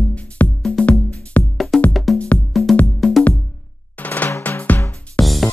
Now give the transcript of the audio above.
(no speech)